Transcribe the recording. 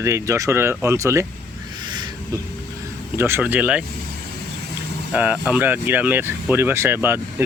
এই যশোর অঞ্চলে, যশোর জেলায় আমরা গ্রামের পরিভাষায় বা